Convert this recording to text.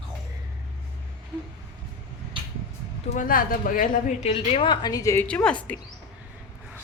तुम्हाला आता बघायला भेटेल रेवा आणि जयूची मस्ती.